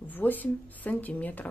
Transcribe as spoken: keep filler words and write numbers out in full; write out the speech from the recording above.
восемь сантиметров.